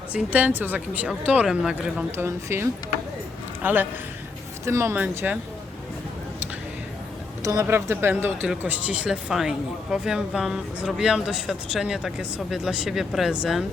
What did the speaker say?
Z intencją, z jakimś autorem nagrywam ten film, ale w tym momencie to naprawdę będą tylko ściśle fajni. Powiem Wam, zrobiłam doświadczenie takie sobie dla siebie prezent.